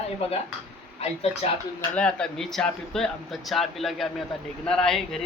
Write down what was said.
हे बघा, आईचा चहा पिऊन झालाय, आता मी चहा पितोय. आमचा चहा पिला की आम्ही आता निघणार आहे घरी.